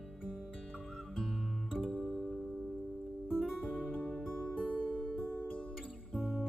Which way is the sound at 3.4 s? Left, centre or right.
Centre.